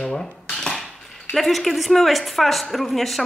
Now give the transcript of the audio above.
Lew, już kiedyś myłeś twarz również.